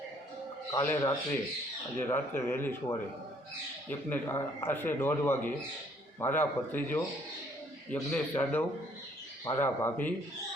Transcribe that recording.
કાલે રાત્રે, આજે રાત્રે વહેલી સવારે એકને આશરે 1:30 વાગે મારા ભત્રીજો યજ્ઞેશ જાદવ, મારા ભાભી.